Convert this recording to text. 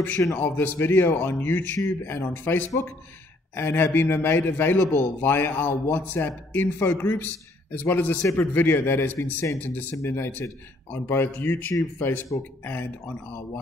Of this video on YouTube and on Facebook, and have been made available via our WhatsApp info groups, as well as a separate video that has been sent and disseminated on both YouTube, Facebook, and on our